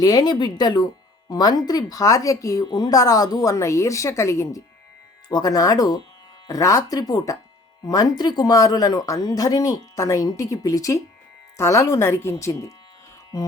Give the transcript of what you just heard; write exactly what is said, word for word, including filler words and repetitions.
లేని బిడ్డలు మంత్రి భార్యకి ఉండరాదు అన్న ఈర్ష్య కలిగింది. ఒకనాడు రాత్రిపూట మంత్రి కుమారులను అందరినీ తన ఇంటికి పిలిచి తలలు నరికించింది.